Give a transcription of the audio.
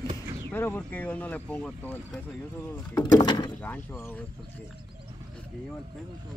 Pero porque yo no le pongo todo el peso, yo solo lo que quiero es el gancho, porque el que lleva el peso.